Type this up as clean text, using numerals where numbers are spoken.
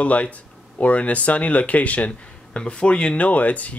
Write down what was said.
Light or in a sunny location, and before you know it,